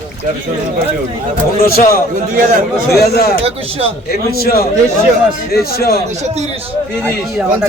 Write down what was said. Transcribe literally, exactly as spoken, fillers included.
পনেরোশো, দুই হাজার, দুই হাজার, একুশশো, একুশশো, তেইশশো, তেইশশো, তিরিশ, তিরিশ।